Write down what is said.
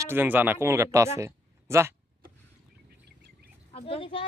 Student জানা কমলঘাটটা আছে, যা।